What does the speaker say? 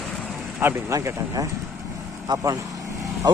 அப்படின்லாம் கேட்டாங்க. அப்போ.